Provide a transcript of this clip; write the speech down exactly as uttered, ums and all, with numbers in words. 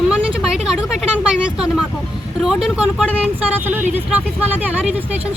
గుమ్మం నుంచి బయటకు అడుగు పెట్టడానికి భయం వేస్తుంది మాకు. రోడ్డును కొనుక్కోవడం ఏంటి సార్ అసలు? రిజిస్టర్ ఆఫీస్ వాళ్ళది ఎలా రిజిస్ట్రేషన్?